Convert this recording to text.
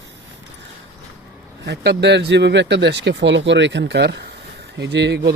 একটা দেশ যেভাবে একটা দেশকে ফলো করে এখানকার, এই যে।